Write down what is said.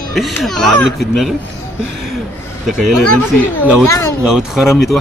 العب لك في دماغك. تخيلي يا نانسي لو اتخرمت.